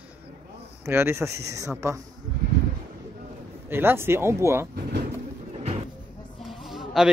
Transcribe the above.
Regardez ça si c'est sympa. Et là, c'est en bois. Hein. Avec